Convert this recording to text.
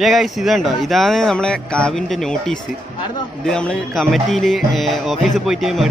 Guys, ഇതുണ്ടോ, ഇതാണ് നമ്മളെ കാവിന്റെ നോട്ടീസ്. ഇത് നമ്മൾ കമ്മിറ്റിയിൽ ഓഫീസിൽ പോയിട്ട്.